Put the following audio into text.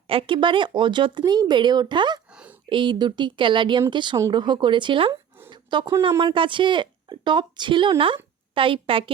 একেবারে অযত্নেই বেড়ে ওঠা এই দুটি ক্যালাডিয়ামকে সংগ্রহ করেছিলাম। তখন আমার কাছে টব ছিল না, তাই